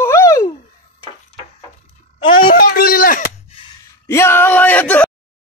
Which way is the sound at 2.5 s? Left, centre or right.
Left.